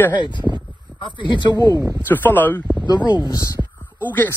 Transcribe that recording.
Ahead. Have to hit a wall to follow the rules. All get